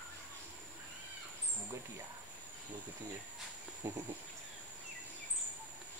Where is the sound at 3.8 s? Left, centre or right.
Right.